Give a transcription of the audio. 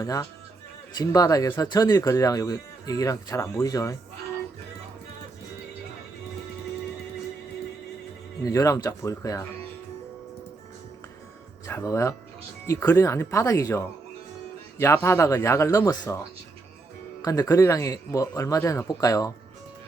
뭐냐? 진바닥에서 전일 거래량 여기랑 잘 안 보이죠? 이제 열하면 쫙 보일 거야. 잘 봐봐요. 이 거래량 아니 바닥이죠. 야 바닥을 약을 넘었어. 근데 거래량이 뭐 얼마 되나 볼까요?